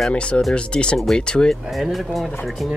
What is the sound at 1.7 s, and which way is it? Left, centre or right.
Speech, centre.